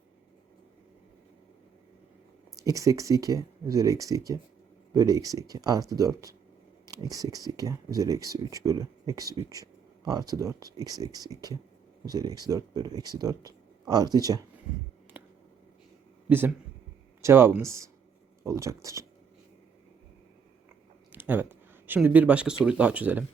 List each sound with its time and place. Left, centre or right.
2.6 s speech: centre
15.1 s a sound: centre
17.2 s speech: centre
21.1 s speech: centre